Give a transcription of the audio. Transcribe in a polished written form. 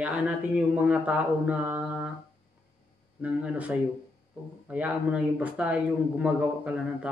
Hayaan natin yung mga tao na ng ano sa'yo. Hayaan mo na yung basta yung gumagawa ka lang ng tao.